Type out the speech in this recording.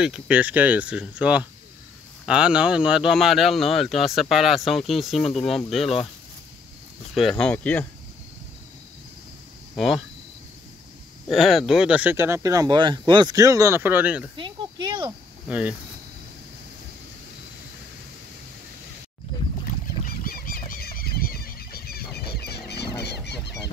Que peixe que é esse, gente, ó. Ah, não, não é do amarelo, não. Ele tem uma separação aqui em cima do lombo dele, ó. Os ferrão aqui, ó. Ó. É doido, achei que era uma piramboia. Quantos quilos, dona Florinda? 5 quilos. Aí.